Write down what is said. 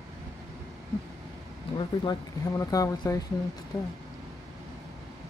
Were we like having a conversation and stuff?